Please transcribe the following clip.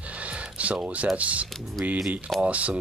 So that's really awesome.